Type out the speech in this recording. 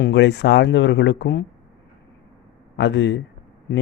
உங்களை சார்ந்தவர்களுக்கும் அது.